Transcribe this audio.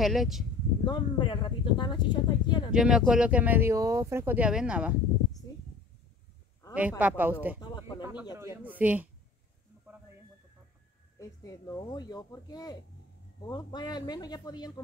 Leche. No, hombre, al ratito están las chichotas llenas. Yo me acuerdo que me dio fresco de avena, va. Sí. Ah, es papa usted. Estaba con la niña, tía. Sí. No, yo porque vos vaya, al menos ya podían.